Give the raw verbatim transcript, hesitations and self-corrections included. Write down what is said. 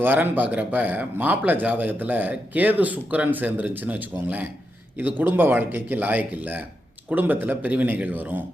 வரன் பார்க்குறப்ப மாப்பிள்ளை ஜாதகத்தில் கேது சுக்கிரன் சேர்ந்துருந்துச்சுன்னு வச்சுக்கோங்களேன், இது குடும்ப வாழ்க்கைக்கு லாயக்கு இல்லை, குடும்பத்தில் பிரிவினைகள் வரும்.